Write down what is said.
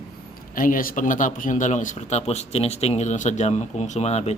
Ayun guys, pag natapos yung dalawang screw tapos tinesting nyo dun sa jam kung sumabit.